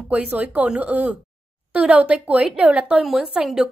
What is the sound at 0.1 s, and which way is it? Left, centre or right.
A woman's voice, right.